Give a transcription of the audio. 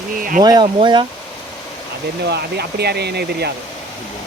மோயா மோயா. அது என்ன, அது அப்படி யாரையும் எனக்கு தெரியாது.